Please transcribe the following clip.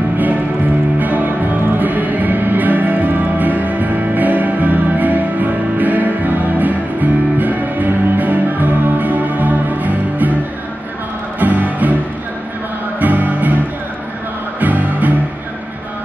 (no speech)